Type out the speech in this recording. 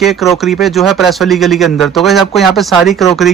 के क्रॉकरी पे, जो है प्रेस वाली गली के अंदर। तो गाइस आपको यहाँ पे सारी क्रॉकरी।